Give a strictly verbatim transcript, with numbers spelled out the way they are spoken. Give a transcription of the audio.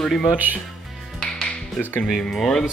Pretty much, this can be more of the